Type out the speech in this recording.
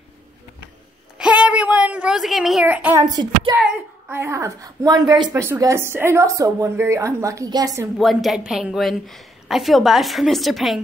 Hey everyone, Rosie Gaming here, and today I have one very special guest and also one very unlucky guest and one dead penguin. I feel bad for Mr. Penguin.